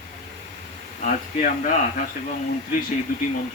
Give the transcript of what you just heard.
আজকে আমরা 28 এবং 29 এই দুটি মন্ত্র।